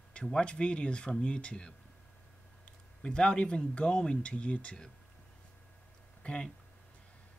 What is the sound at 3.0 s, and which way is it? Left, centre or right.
Speech, centre.